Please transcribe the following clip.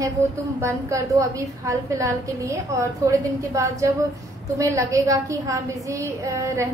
है वो तुम बंद कर दो अभी हाल फिलहाल के लिए, और थोड़े दिन के बाद जब तुम्हें लगेगा कि हाँ बिजी रहना।